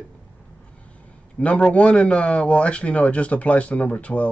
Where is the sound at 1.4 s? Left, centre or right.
Centre.